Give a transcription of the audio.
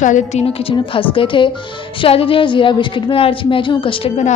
शायद तीनों किचन में फंस गए थे। शायद जो है ज़ीरा बिस्किट बना रही थी, मैं जो हूँ कस्टर्ड बना।